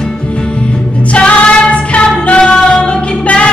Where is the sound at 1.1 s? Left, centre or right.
Left.